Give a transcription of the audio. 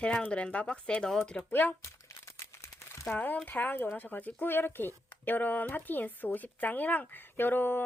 대랑도 램바 박스에 넣어드렸고요. 다음 다양하게 원하셔가지고 이렇게 이런 하티인스 50장이랑 이런